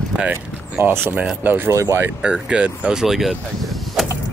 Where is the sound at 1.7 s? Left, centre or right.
Right.